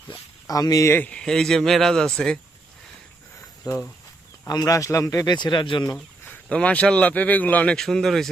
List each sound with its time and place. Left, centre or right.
0.4 s speech: left
0.9 s speech: left
1.1 s a man's voice: centre
3.6 s speech: left
5.3 s speech: left
6.2 s a man's voice: centre
7.8 s speech: centre